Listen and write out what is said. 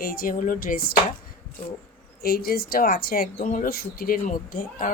এই যে হলো ড্রেসটা, তো এই ড্রেসটাও আছে একদম হলো সুতিরের মধ্যে, কারণ।